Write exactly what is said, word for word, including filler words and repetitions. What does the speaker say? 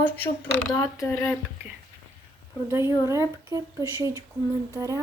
Хочу продати рибки. Продаю рибки, пишіть в коментарях.